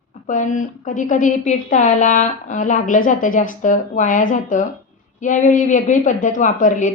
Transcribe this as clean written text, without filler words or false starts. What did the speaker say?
आपण कधीकधी पीठ तळाला लागलं जातं, जास्त वाया जातं. यावेळी वेगळी पद्धत वापरली.